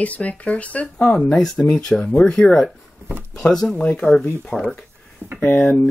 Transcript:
McPherson. Oh, nice to meet you. And we're here at Pleasant Lake RV Park, and